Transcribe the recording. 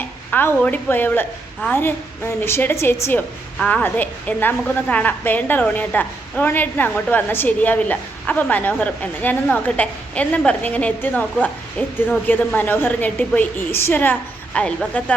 ആ ഓടിപ്പോയവള് ആര്? നിഷയുടെ ചേച്ചിയോ? ആ അതെ, എന്നാ നമുക്കൊന്ന് കാണാം. വേണ്ട റോണിയേട്ടാ, റോണിയേട്ടൻ അങ്ങോട്ട് വന്നാൽ ശരിയാവില്ല. അപ്പം മനോഹറും എന്ന് ഞാനൊന്ന് നോക്കട്ടെ എന്നും പറഞ്ഞിങ്ങനെ എത്തി നോക്കുക. എത്തി നോക്കിയത് മനോഹർ ഞെട്ടിപ്പോയി. ഈശ്വര, അയൽപക്കത്ത്.